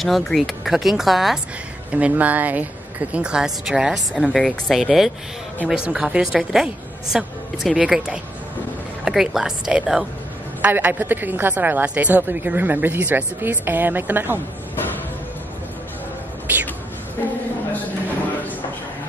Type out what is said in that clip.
Greek cooking class. I'm in my cooking class dress and I'm very excited. And we have some coffee to start the day. So it's gonna be a great day. A great last day though. I put the cooking class on our last day, so hopefully we can remember these recipes and make them at home. Pew.